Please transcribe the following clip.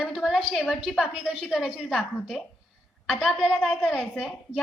मी तुम्हाला शेवटची पाकळी कशी करायची ते दाखवते. आता आपल्याला काय करायचंय,